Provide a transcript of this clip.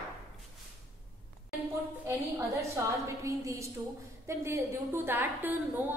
Can put any other charge between these two, then due to that no